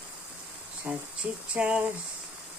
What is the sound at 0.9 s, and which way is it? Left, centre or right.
Speech, right.